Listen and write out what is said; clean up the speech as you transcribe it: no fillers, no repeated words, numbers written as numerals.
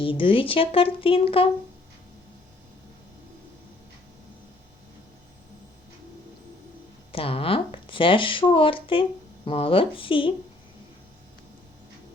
Слідуюча картинка. Так, це шорти. Молодці.